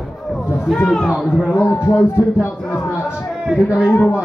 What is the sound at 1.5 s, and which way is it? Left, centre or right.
Speech, left.